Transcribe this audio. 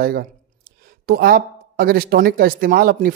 तो आप अगर इस टॉनिक का इस्तेमाल अपनी